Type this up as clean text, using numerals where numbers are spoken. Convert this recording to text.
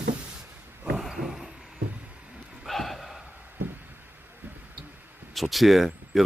좋지에.